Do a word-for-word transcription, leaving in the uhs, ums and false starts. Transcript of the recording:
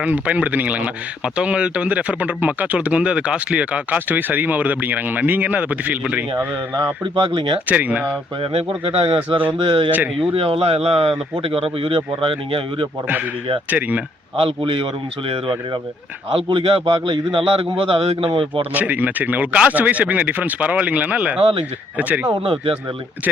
பயன்படுத்துனீங்களாங்கண்ணா? மற்றவங்கள்ட்ட வந்து ரெஃபர் பண்ணுறப்ப மக்காச்சோளத்துக்கு வந்து அது costly cost wise அதிகமாக வருது அப்படிங்கிறாங்கண்ணா. நீங்கள் என்ன அதை பற்றி ஃபீல் பண்ணுறீங்க? அது நான் அப்படி பார்க்கலீங்க. சரிங்கண்ணா. இப்போ என்னை கூட கேட்டாங்க சிலர் வந்து, ஏங்க யூரியாவெல்லாம் எல்லாம் அந்த பூட்டைக்கு வர்றப்ப யூரியா போடுறாங்க, நீங்க ஏன் யூரியா போட மாட்டேங்கிறீங்க? சரிங்கண்ணா. ஆள் கூலி வரும்னு சொல்லி எதிர்பார்க்குறீங்க அப்படி. ஆள் கூலிக்காக பார்க்கல, இது நல்லா இருக்கும்போது அதுக்கு நம்ம போடணும். சரிங்கண்ணா சரிங்கண்ணா. உங்களுக்கு காஸ்ட் வைஸ் எப்படிங்கண்ணா டிஃப்ரென்ஸ் பரவாயில்லைங்களாண்ணா இல்லை? பரவாயில்லைங்க. சரி. ஒன்றும் வித்தியாசம் தெரியலைங்க.